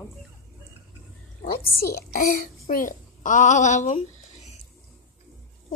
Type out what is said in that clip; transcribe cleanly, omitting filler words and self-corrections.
Let's see all of them.